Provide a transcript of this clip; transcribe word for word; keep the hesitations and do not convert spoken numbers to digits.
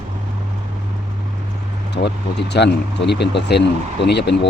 Torch Position ตัวนี้เป็นเปอร์เซ็นต์ ตัวนี้จะเป็นโว